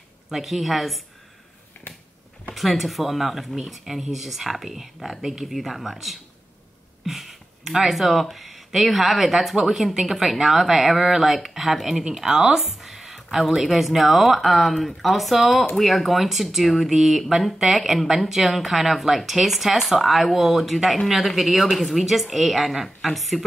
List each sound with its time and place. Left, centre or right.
0.3 s speech: centre
2.5 s speech: centre
7.1 s speech: centre
12.0 s speech: centre
12.5 s speech: centre